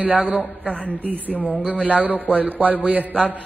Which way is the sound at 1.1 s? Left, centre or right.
Right.